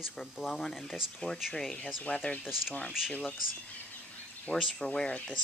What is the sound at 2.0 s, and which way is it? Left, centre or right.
Speech, left.